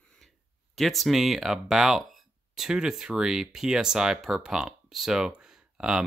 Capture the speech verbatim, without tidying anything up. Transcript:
Gets me about two to three P S I per pump. So um,